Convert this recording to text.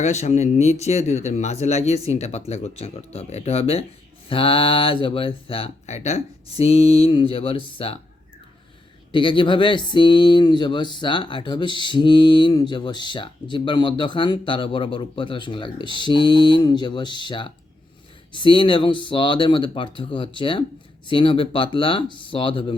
সামনে নিচে দুই দাঁতের মাঝে লাগিয়ে সিনটা পাতলা করে উচ্চারণ করতে হবে। এটা হবে সা জবর সা, এটা সিন জবর সা। ঠিক একইভাবে সিন জবর সা, আর এটা হবে শিন জবর সা। জিহ্বার মধ্যখান তার বরাবর উপরতলার সঙ্গে লাগবে, শিন জবর সা। সিন এবং সদের মধ্যে পার্থক্য হচ্ছে সিন হবে পাতলা, সদ হবে।